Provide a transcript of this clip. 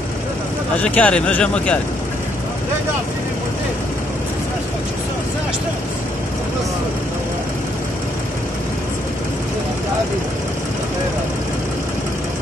Aja Karim, aja ma Karim.